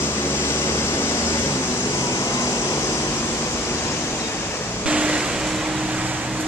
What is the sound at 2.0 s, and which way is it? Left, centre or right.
Vehicle, left.